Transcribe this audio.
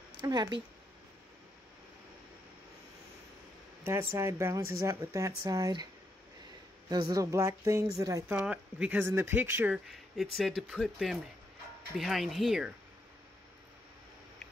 I'm happy. That side balances out with that side. Those little black things that I thought, because in the picture it said to put them behind here.